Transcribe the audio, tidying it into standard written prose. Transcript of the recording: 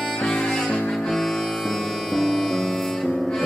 (no speech)